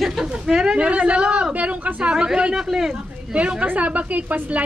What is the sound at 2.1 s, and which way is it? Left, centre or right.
Speech, right.